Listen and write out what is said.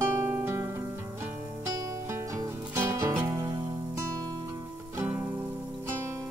(no speech)